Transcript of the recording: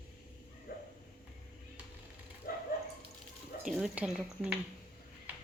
Vitthal Rukmini.